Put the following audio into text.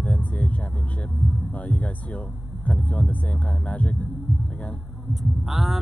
The NCAA championship. You guys feel kind of feeling the same kind of magic again?